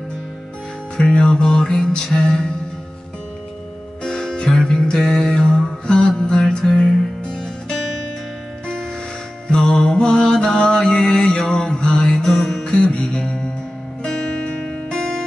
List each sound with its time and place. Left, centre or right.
0.9 s music: left
2.1 s mantra: centre
4.0 s music: centre
5.0 s mantra: centre
6.8 s music: centre
9.5 s mantra: left
12.2 s music: centre
12.6 s music: left